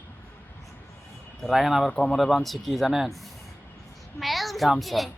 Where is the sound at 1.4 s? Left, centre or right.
Centre.